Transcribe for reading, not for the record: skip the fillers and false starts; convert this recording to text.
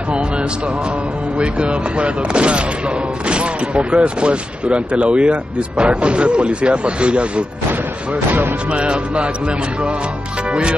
Y poco después, durante la huida, disparar contra el policía de patrulla Rook.